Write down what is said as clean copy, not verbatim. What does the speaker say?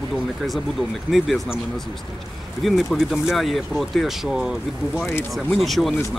Забудовника і забудовник не йде з нами на зустріч. Він не повідомляє про те, що відбувається. Ми нічого не знаємо.